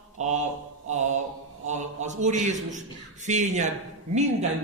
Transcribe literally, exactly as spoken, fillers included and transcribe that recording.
A, a, a, az Úr Jézus fénye minden.